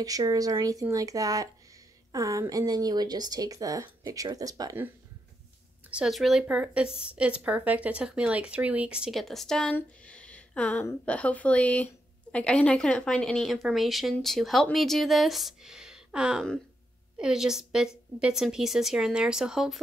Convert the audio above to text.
Pictures or anything like that. And then you would just take the picture with this button. So it's really it's perfect. It took me like 3 weeks to get this done. But hopefully, and I couldn't find any information to help me do this. It was just bits and pieces here and there. So hopefully.